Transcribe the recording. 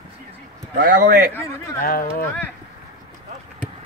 Bravo Jacopo. Bravo.